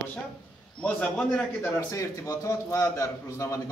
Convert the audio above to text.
باشه، ما زبانی را که در عرصه ارتباطات و در روزنامه.